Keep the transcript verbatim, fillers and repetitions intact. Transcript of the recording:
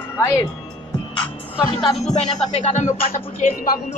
Aí. Só que tá tudo bem nessa pegada, meu parça, porque esse bagulho.